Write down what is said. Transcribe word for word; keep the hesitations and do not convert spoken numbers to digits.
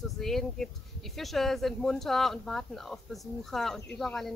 Zu sehen gibt. Die Fische sind munter und warten auf Besucher und überall in